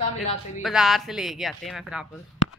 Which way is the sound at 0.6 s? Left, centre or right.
Centre.